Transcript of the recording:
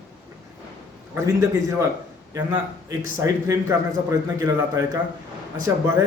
अरविंद केजरीवाल यांना एक side frame करण्याचा प्रयत्न केला जात आहे का? अशा बऱ्याच.